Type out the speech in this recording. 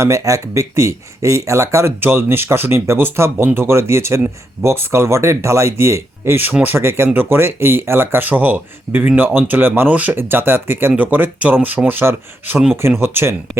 নামে এক ব্যক্তি এই এলাকার জল নিষ্কাশনী ব্যবস্থা বন্ধ করে দিয়েছেন বক্স কালভার্টের ঢালাই দিয়ে। এই সমস্যাকে কেন্দ্র করে এই এলাকা সহ বিভিন্ন অঞ্চলের মানুষ যাতায়াতকে কেন্দ্র করে চরম সমস্যার সম্মুখীন হচ্ছেন।